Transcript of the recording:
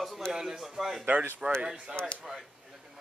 He on that Sprite. The dirty Sprite. Dirty Sprite.